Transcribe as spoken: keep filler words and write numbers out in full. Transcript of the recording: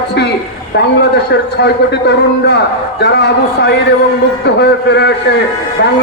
বাংলাদেশের ছয় কোটি তরুণরা যারা আবু সাইদ এবং মুগ্ধ হয়ে ফিরে আসে। বাংলা।